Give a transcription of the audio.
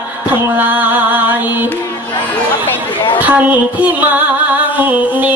ทั้งหลาย ท่านที่มา นี